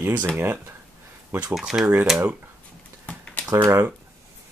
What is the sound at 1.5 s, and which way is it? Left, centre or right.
Speech, centre.